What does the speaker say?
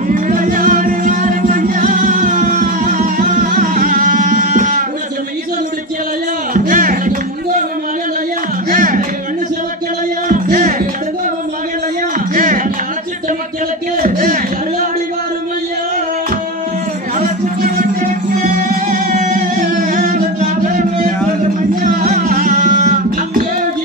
விளையாடி வாரும் ஐயா. உனக்கு மீச முடிக்கலையா, உனக்கு முங்கோபம் ஆகலையா, கண்ணு செவக்கலையா, கடுகோபம் ஆகலையா, அழைச்சிட்ட மக்களுக்கு விளையாடி வாரும் ஐயா. அழைச்சிட்ட மக்களுக்கு.